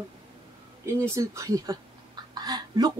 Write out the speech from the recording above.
Yun yung cellphone niya. Look.